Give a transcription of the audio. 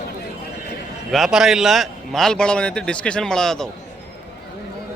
ವ್ಯಾಪಾರ ಇಲ್ಲ, ಮಾಲ್ ಭಾಳ ಬಂದೈತಿ, ಡಿಸ್ಕಷನ್ ಭಾಳ ಅದಾವು.